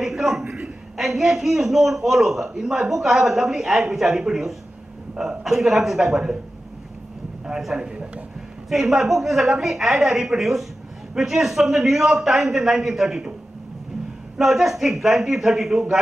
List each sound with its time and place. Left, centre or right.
0.0 s a sound: centre
0.9 s a man's voice: centre
7.4 s a man's voice: centre
8.6 s a woman's voice: centre
14.4 s a man's voice: centre